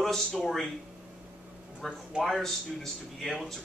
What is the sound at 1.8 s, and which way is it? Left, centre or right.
Speech, centre.